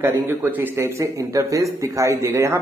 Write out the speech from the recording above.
करेंगे कुछ इस टाइप से इंटरफेस दिखाई देगा। यहाँ।